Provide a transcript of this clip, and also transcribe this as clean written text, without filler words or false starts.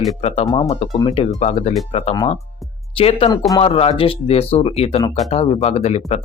ಪ್ರಥಮ ಮತ್ತು ಕುಮಿಟೆ ವಿಭಾಗದಲ್ಲಿ ಪ್ರಥಮ. ಚೇತನ್ ಕುಮಾರ್ ರಾಜೇಶ್ ದೇಸೂರ್ ಈತನು ಕಟಾ ವಿಭಾಗದಲ್ಲಿ ಪ್ರಥಮ.